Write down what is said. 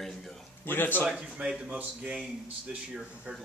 Ready to go. Where do you feel like you've made the most gains this year compared to